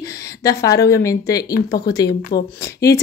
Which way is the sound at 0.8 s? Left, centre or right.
Centre.